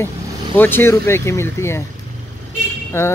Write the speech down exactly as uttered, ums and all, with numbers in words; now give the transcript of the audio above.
वो छः रुपये की मिलती हैं।